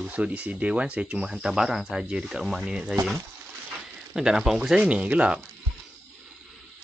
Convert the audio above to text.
So this is day one, saya cuma hantar barang saja dekat rumah nenek saya ni. Tak nampak muka saya ni, gelap.